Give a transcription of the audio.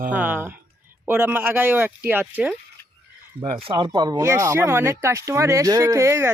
হ্যাঁ, ওরা আগায়ও একটি আছে। ব্যাস, আর পারবো না। এসে অনেক কাস্টমার এসে খেয়ে গেছে।